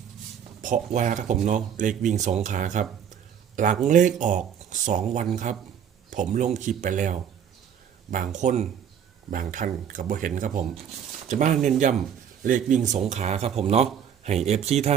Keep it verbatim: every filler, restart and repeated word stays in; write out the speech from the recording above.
เพราะว่าครับผมเนาะเลขวิ่งสองขาครับ หลังเลขออก สอง วันครับ ผมลงคลิปไปแล้ว บางคนบางท่านกับบ่เห็นครับผม จะมาเน้นย้ำเลขวิ่งสองขาครับผมเนาะให้ FC ทาง